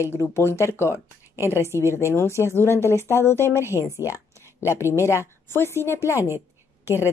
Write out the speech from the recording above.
Del grupo Intercorp en recibir denuncias durante el estado de emergencia. La primera fue Cineplanet, que